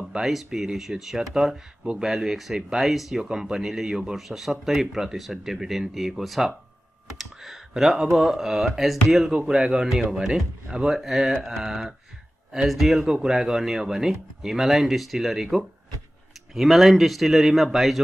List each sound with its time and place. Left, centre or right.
0.1 s speech: centre
9.3 s speech: centre